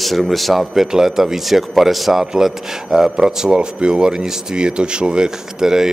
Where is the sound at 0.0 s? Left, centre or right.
Centre.